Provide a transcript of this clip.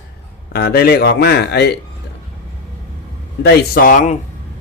ได้เลขออกมาไอ ได้สอง